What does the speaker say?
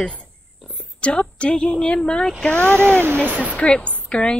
Stop digging in my garden, Mrs. Cripps screamed.